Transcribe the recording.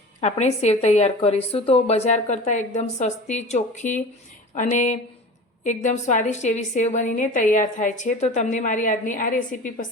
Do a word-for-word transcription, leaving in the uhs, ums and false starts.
આપણે સેવ તૈયાર કરીશું. તો બજાર કરતાં એકદમ સસ્તી, ચોખ્ખી અને એકદમ સ્વાદિષ્ટ એવી સેવ બનીને તૈયાર થાય છે. તો તમને મારી આજની આ રેસીપી પસંદ